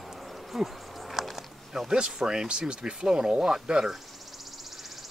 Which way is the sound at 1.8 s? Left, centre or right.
Centre.